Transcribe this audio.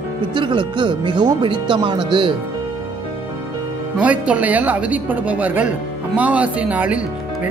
பித்திருக்களுக்கு மிகவும் பிடித்தமானது. நோய் தொல்லையால் அவதிப்படுபவர்கள் அமாவாசை நாளில்.